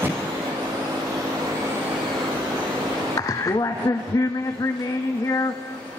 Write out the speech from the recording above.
Less than 2 minutes remaining here.